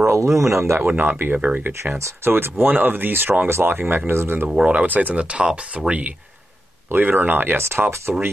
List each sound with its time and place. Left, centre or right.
0.0 s speech: right
0.4 s speech: right
0.8 s speech: right
2.7 s speech: right
4.6 s speech: right
5.1 s speech: right
6.9 s speech: right
8.1 s speech: right